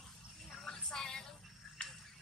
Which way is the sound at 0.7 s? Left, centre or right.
Left.